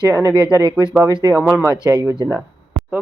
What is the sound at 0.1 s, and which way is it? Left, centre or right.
Speech, right.